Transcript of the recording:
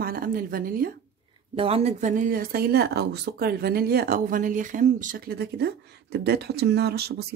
معلقه من الفانيليا، لو عندك فانيليا سايله أو سكر الفانيليا أو فانيليا خام بالشكل ده كده، تبداي تحطي منها رشه بسيطة.